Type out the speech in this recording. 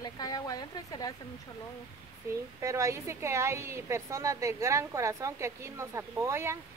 Le cae agua adentro y se le hace mucho lodo. Sí, pero ahí sí que hay personas de gran corazón que aquí nos apoyan.